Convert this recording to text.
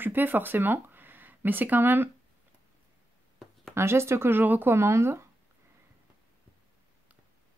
Forcément, mais c'est quand même un geste que je recommande.